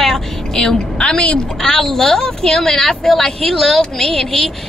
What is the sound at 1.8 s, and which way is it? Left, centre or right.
Speech, centre.